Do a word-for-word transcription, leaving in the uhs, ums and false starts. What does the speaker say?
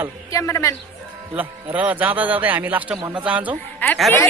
Cameraman. ल, र जाँदा जाँदै हामी लास्टमा भन्न चाहन्छौँ। ह्याप्पी।